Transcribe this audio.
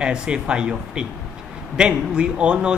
as, say, phi of t. Then we all know